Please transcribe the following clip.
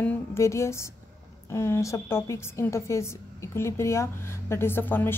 Various subtopics in the phase equilibria, that is the formation.